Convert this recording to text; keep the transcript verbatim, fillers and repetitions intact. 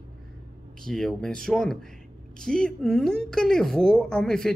que eu menciono, que nunca levou a uma efetiva.